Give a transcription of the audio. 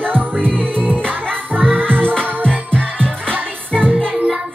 No weed, I got 5 on it. Got me stuck and I'm.